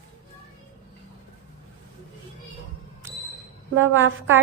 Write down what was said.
बाबा।